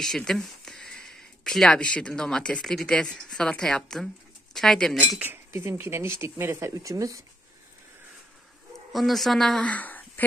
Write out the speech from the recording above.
Pişirdim. Pilav pişirdim domatesli. Bir de salata yaptım. Çay demledik. Bizimkinden içtik Melisa üçümüz. Ondan sonra.